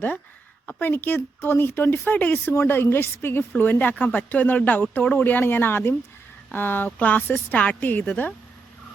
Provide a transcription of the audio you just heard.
അപ്പോൾ എനിക്ക് തോന്നി 25 ഡേയ്സും കൊണ്ട് English speaking fluent ആക്കാൻ പറ്റുമോ എന്നുള്ള ഡൗട്ടോടു കൂടിയാണ് ഞാൻ ആദ്യം ക്ലാസ് സ്റ്റാർട്ട് ചെയ്തത്.